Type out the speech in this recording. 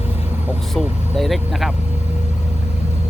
6 สูบไดเรกนะครับ